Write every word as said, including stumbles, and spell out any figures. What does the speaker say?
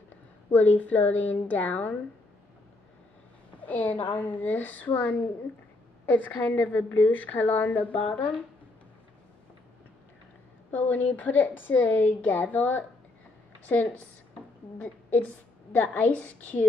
Woody floating down. And on this one, it's kind of a bluish color on the bottom. But when you put it together, since it's the ice cube.